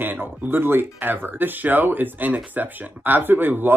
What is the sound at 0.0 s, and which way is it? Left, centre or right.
Speech, right.